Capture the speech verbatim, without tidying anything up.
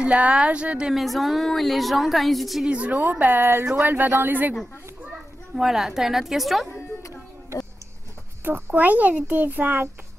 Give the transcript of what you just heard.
Villages, des maisons, les gens quand ils utilisent l'eau, ben, l'eau elle va dans les égouts. Voilà, t'as une autre question? Pourquoi il y avait des vagues?